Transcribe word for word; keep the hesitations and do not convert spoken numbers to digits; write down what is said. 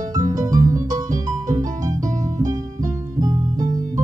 (no speech)